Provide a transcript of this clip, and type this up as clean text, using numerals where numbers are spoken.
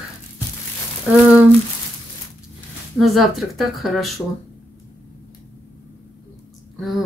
На завтрак так хорошо.